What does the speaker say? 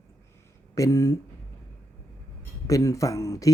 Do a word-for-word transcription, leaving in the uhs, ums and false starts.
เป็น เป็นฝั่งที่